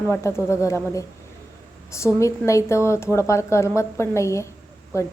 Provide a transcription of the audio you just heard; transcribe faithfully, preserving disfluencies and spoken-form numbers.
वाटत होतं घरामध्ये. सुमित नाही तर थोडंफार करमत पण नाही आहे, पण.